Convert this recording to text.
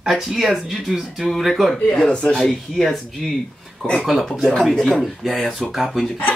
Achilia sijui to record. Get a session. I hear sijui Coca-Cola Popstar They're coming, they're wameingia. Coming. Yeah, so kaa hapo nje kidogo.